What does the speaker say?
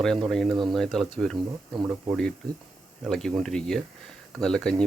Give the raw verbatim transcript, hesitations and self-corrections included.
പറയാൻ തുടങ്ങിയിട്ട് നന്നായി തിളച്ച് വരുമ്പോൾ നമ്മുടെ പൊടിയിട്ട് ഇളക്കിക്കൊണ്ടിരിക്കുക. നല്ല കഞ്ഞി.